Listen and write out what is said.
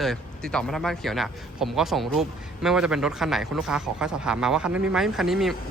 เลยติดต่อมาทางบ้านเขียวเนี่ยผมก็ส่งรูปไม่ว่าจะเป็นรถคันไหนคุณลูกค้าขอแค่สอบถามมาว่าคันนั้นมีไหมคันนี้มี